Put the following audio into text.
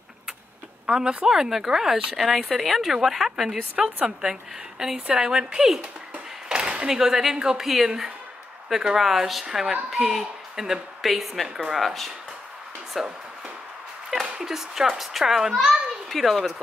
On the floor in the garage. And I said, Andrew, what happened? You spilled something. And he said, I went pee. And he goes, I didn't go pee in the garage. I went pee in the basement garage. So, yeah, he just dropped trowel and peed all over the place.